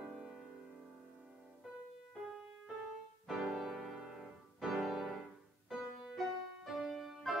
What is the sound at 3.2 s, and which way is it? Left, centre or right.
Music, centre.